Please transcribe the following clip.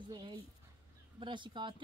برا شکایت.